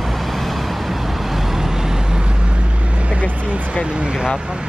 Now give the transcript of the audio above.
Это гостиница «Калининград».